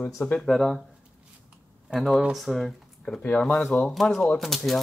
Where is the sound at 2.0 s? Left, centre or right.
Centre.